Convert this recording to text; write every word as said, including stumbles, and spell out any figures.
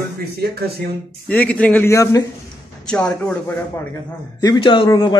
PC है खसी। ये कितने का लिया आपने? चार करोड़ रुपए का पड़ गया था। ये भी चार करोड़ का।